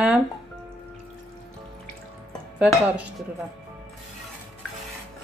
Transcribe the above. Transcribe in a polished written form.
Və qarışdırıram.